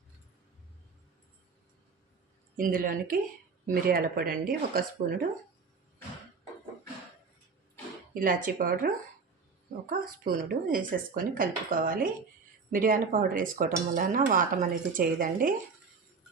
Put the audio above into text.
ఇందులోనికి మిరియాల పొడి అండి ఒక స్పూనుడు, ఇలాచీ పౌడరు ఒక స్పూనుడు వేసేసుకొని కలుపుకోవాలి. మిరియాల పౌడర్ వేసుకోవటం వలన వాతం అనేది చేయదండి.